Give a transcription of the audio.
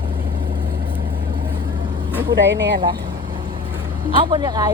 มีผู้ใดแน่ล่ะ เอาเพิ่นอยากอาย